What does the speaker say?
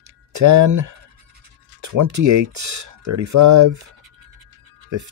10, 28, 35, 50.